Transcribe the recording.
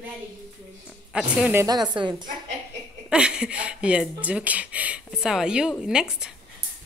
Ati ũnendaga 70. Yeah, joking. Sawa, you next.